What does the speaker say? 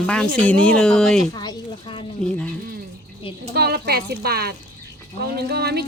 บ้านสีนี้เลย ขายอีกราคาหนึ่ง นี่นะ เห็ด กองละ80 บาท กองหนึ่งก็ประมาณไม่